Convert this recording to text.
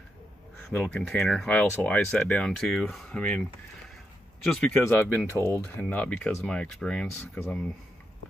Little container. I also ice that down too. I mean, just because I've been told and not because of my experience, because I'm